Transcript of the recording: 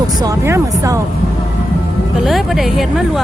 กสอบยามมื้อเช้า ก็เลยบ่ได้เฮ็ดมาร่วม